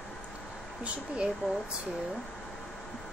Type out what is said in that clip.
You should be able to.